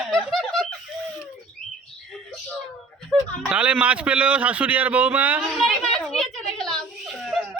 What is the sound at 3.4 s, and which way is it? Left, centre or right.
A man's voice, centre.